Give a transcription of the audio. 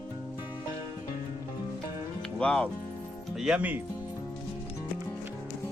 Wow, yummy.